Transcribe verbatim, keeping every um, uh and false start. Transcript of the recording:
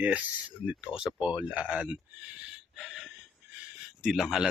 Yes, dito ako sa Poland. Di lang halata.